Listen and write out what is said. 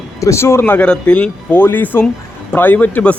തൃശ്ശൂർ നഗരത്തിൽ പോലീസും private bus.